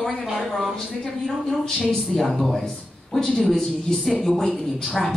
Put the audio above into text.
Going about it wrong. She's like, Deborah, you don't chase the young boys. What you do is you sit, you wait, and you trap.